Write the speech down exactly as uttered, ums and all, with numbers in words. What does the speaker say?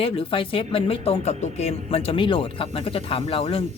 หรือไฟล์เซฟมันไม่ตรงกับตัวเกม มันจะไม่โหลดครับ มันก็จะถามเราเรื่อง